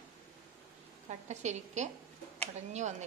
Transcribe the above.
കട്ട ശരിക്ക് ഉടഞ്ഞു വന്നിട്ടുണ്ട്.